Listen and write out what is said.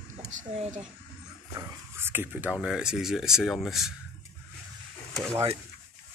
That's lady. Oh, let's keep it down there, it's easier to see on this. But like,